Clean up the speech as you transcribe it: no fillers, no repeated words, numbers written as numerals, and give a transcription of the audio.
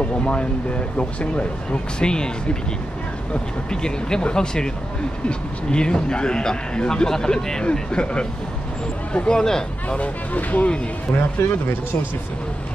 5万円で6000円ぐらいよ。 6000円1匹。1匹でも買う人いるの。いるんだ。いるんだ。カンパが食べてって。ここはね、こういうふうにこの焼き鳥弁当めちゃくちゃ美味しいですよ。